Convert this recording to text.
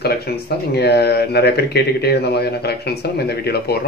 Collections தான். நீங்கள் நிறைய பேர் கேட்டுக்கிட்டே இருந்த மாதிரியான கலெக்ஷன்ஸ் தான் நம்ம இந்த வீடியோவில் போடுறோம்.